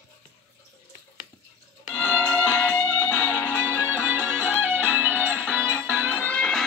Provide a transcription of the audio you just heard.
(no speech)